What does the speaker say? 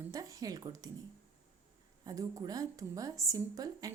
ಅಂತ ಹೇಳ್ಕೊಡ್ತೀನಿ. ಅದು ಕೂಡ ತುಂಬ ಸಿಂಪಲ್ ಆ್ಯಂಡ್.